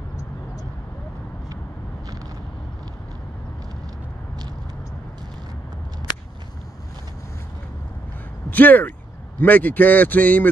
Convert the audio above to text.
Jerry, Make It Cash team is